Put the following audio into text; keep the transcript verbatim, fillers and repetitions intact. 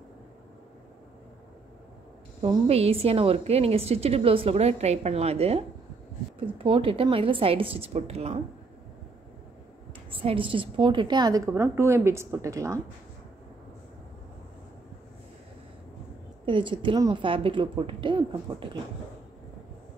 ரொம்ப ஈஸியான ஒர்க்கு. நீங்கள் ஸ்டிச்சுடு ப்ளவுஸில் கூட ட்ரை பண்ணலாம். இது இது போட்டுட்டு நம்ம இதில் சைடு ஸ்டிச் போட்டுடலாம். சைடு ஸ்டிச் போட்டுட்டு அதுக்கப்புறம் two M beads போட்டுக்கலாம். இதை சுற்றிலும் நம்ம ஃபேப்ரிக் க்ளூ போட்டுட்டு அப்புறம் போட்டுக்கலாம்.